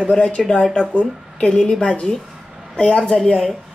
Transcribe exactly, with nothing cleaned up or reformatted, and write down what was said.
हरभऱ्याची डाळ टाकून केलेली भाजी तयार झाली आहे.